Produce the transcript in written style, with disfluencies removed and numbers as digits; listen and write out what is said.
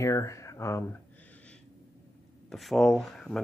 Here, the full, I'm going